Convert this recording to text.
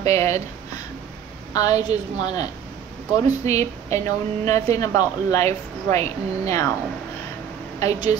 Bed. I just want to go to sleep and know nothing about life right now. I just